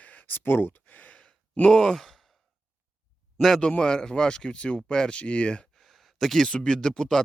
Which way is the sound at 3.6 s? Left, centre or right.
Centre.